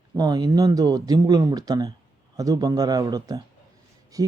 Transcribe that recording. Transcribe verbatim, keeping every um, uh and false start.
ಇನ್ನೊಂದು ದಿಂಬುಗಳನ್ನು ಬಿಡ್ತಾನೆ, ಅದು ಬಂಗಾರ ಆಗ್ಬಿಡುತ್ತೆ. ಹೀಗೆ.